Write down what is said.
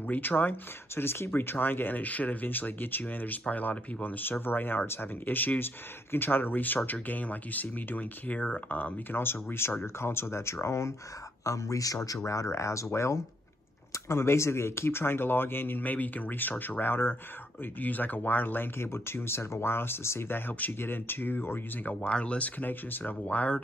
Retry. So just keep retrying it and it should eventually get you in. There's probably a lot of people on the server right now or it's having issues. You can try to restart your game like you see me doing here. You can also restart your console that's your own. Restart your router as well. Basically, keep trying to log in, and maybe you can restart your router, use like a wired LAN cable too instead of a wireless to see if that helps you get into, or using a wireless connection instead of a wired.